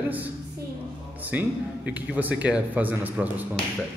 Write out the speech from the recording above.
Sim. Sim? E o que que você quer fazer nas próximas colônias de férias?